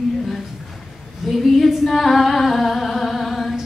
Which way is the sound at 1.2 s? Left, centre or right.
Centre.